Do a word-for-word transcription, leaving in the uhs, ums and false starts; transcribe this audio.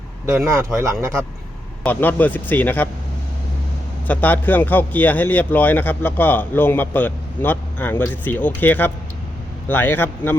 เดินหน้าถอยหลังนะครับ ถอดน็อตเบอร์ สิบสี่ นะครับ สตาร์ทเครื่องเข้าเกียร์ให้เรียบร้อยนะครับ แล้วก็ลงมาเปิดน็อตอ่างเบอร์ สิบสี่ โอเคครับ ไหลครับน้ำ